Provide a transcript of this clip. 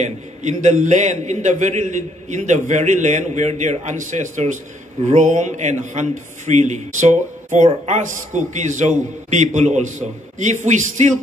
In the land, in the very land where their ancestors roam and hunt freely. So for us Kuki-Zo people also, if we still